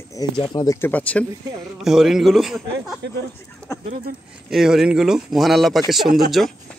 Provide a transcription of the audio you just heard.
এই যে আপনারা দেখতে পাচ্ছেন হরিণগুলো, এই হরিণগুলো মহান আল্লাহ পাকের সৌন্দর্য।